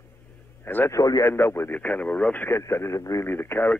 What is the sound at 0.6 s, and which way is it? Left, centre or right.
Speech, left.